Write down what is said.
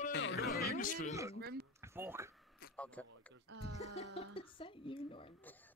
No, you can spin. Fuck. Okay. Is that you, Norman?